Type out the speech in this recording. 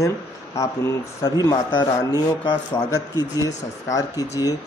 आप उन सभी माता रानियों का स्वागत कीजिए, संस्कार कीजिए।